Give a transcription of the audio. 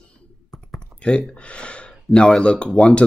Okay, now I look 1 to